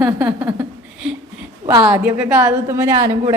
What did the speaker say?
ആദ്യമൊക്കെ കാത് കുത്തുമ്പോൾ ഞാനും കൂടെ.